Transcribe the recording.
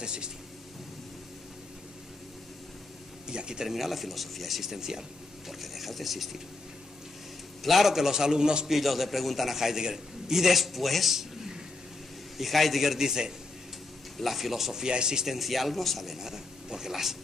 De existir. Y aquí termina la filosofía existencial, porque dejas de existir. Claro que los alumnos pillos le preguntan a Heidegger: ¿y después? Y Heidegger dice: la filosofía existencial no sabe nada, porque las